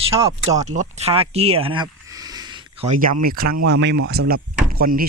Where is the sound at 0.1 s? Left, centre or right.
Centre.